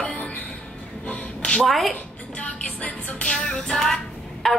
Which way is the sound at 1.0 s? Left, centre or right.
Left.